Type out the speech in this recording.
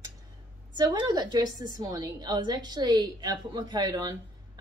So when I got dressed this morning, I was actually, I put my coat on.